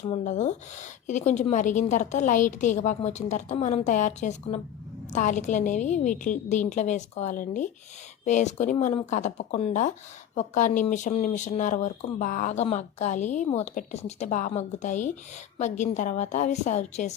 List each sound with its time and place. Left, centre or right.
0.1 s speech: left